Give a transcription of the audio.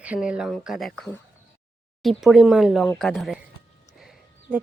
এখানে লঙ্কা দেখো কি পরিমাণ লঙ্কা ধরে।